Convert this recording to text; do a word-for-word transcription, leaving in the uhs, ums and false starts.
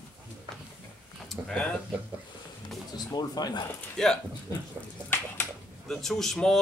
And It's a small fine. yeah, the two small.